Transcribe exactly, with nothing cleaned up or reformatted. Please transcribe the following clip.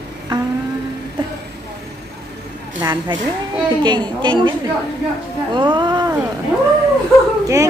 อ่า หลานไผเด้อคือเก่งเก่งเนี่ย โอ้ เก่ง.